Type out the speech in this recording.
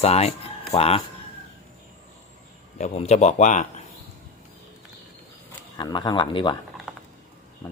ซ้ายขวา เดี๋ยวผมจะบอกว่า หันมาข้างหลังดีกว่า